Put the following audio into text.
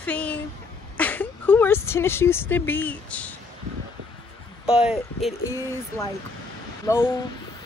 Thing. Who wears tennis shoes to the beach? But it is like low.